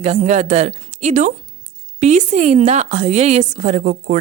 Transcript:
ಗಂಗಾಧರ್. ಇದು PCಯಿಂದ IAS ವರೆಗೂ ಕೂಡ.